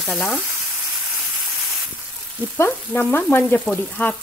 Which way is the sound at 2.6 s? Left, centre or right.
Left.